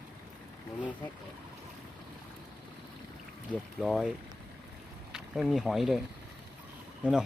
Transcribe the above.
บ่มีสัก เรียบร้อย ไม่มีหอยด้วย นั่นนะ